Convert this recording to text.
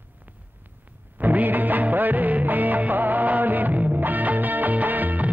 మిడిసి పడే దీపాలివి.